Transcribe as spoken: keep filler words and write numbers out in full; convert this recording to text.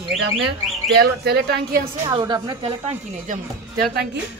এটা আপনার তেল তেলের ট্যাঙ্কি আছে, আর ওটা আপনার তেলের ট্যাঙ্কি নেই। যেমন তেলের ট্যাঙ্কি।